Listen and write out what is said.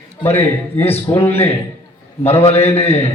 మరి ఈ స్కూల్ని మరవలేని.